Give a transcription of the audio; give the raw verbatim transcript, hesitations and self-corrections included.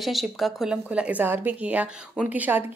Relationship का खुलम खुला इजहार भी किया। उनकी शादी।